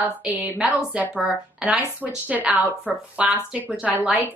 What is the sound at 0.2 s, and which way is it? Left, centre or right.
Speech, centre.